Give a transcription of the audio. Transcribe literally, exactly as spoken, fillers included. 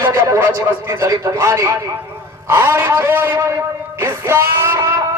त्या पोराची कुस्ती झाली तुफानी आणि तो किस्सा.